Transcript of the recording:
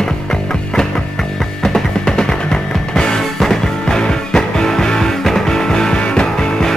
(no speech)